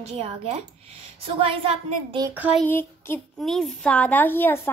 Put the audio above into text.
जी आ गया। So guys आपने देखा ये कितनी ज़्यादा ही आसान।